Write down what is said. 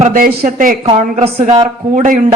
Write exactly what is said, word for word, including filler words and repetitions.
പ്രദേശത്തെ കോൺഗ്രസുകാർ കൂടെയുണ്ടാ.